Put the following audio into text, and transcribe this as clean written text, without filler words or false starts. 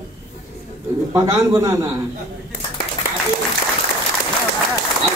मकान बनाना है।